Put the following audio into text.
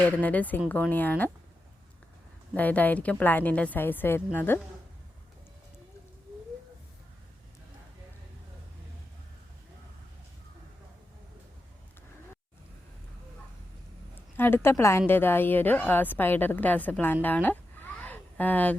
വരുന്നൊരു സിങ്കോണിയാണ്. ഇതായിരിക്കും പ്ലാന്റിന്റെ സൈസ് വരുന്നത്. അടുത്ത പ്ലാന്റ് ഇതാ ഈ ഒരു spider grass plant ആണ്.